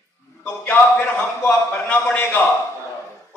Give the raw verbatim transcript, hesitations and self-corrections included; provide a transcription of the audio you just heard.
तो क्या फिर हमको अब मरना पड़ेगा?